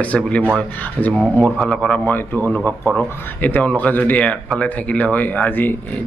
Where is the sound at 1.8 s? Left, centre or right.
Left.